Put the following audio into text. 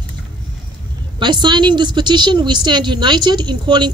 By signing this petition, we stand united in calling